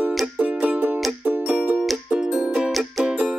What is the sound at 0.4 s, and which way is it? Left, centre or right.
Music, right.